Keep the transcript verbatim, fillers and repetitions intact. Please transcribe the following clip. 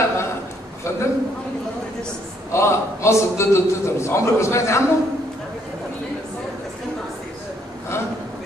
ما فندم؟ آه، مصر ضد التيتانوس، عمرك ما سمعت عنه؟ ها؟